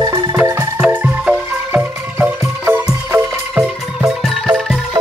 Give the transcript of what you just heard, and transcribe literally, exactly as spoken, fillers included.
(no speech)